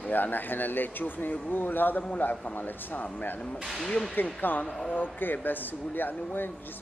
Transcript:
يعني الحين اللي تشوفني يقول هذا مو لاعب كمال أجسام، يعني يمكن كان okay، بس يقول يعني وين جسم.